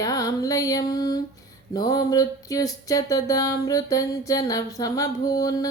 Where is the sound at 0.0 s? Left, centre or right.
Centre.